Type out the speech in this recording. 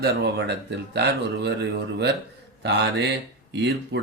கந்தர்வ மடத்தில் தான் ஒருவர் ஒருவர் தானே ஈர்ப்பு.